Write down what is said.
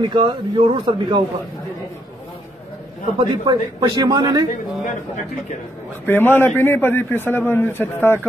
نکاح، یو ورور سره نکاح وکړه، ته په دې پښیمانه نه؟ پیمانه پې نه په دې فیصله باندې چې تا.